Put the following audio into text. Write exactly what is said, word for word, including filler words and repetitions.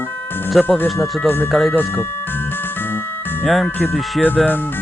Co powiesz na cudowny kalejdoskop? Miałem kiedyś jeden.